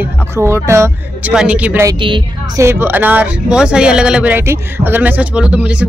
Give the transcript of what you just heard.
अखरोट, जापानी की वैरायटी, सेब, अनार, बहुत सारी अलग अलग वैरायटी। अगर मैं सच बोलूँ तो मुझे सिर्फ।